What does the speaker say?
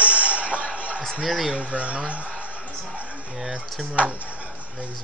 It's nearly over anyway. Yeah, two more leagues.